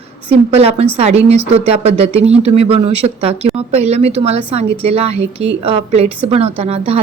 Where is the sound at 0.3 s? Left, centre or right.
Right.